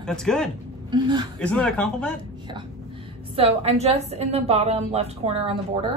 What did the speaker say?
That's good. Isn't that a compliment? Yeah. So I'm just in the bottom left corner on the border.